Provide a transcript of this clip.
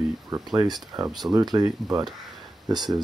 Be replaced, absolutely, but this is